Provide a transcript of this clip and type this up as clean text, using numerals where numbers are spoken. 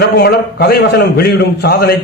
சிறப்பு மலர் கதை வசனம் வெளியிடும் சாதனை.